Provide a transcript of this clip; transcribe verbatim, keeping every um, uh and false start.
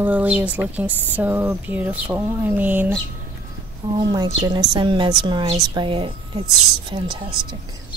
Lily is looking so beautiful. I mean, oh my goodness, I'm mesmerized by it. It's fantastic.